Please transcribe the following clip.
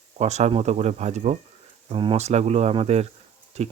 কষার মতো করে ভাজবো এবং মশলাগুলো আমাদের ঠিক।